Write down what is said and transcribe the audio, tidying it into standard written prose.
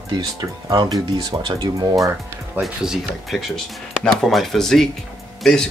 These three. I don't do these much. I do more like physique, like pictures. Now for my physique, basically.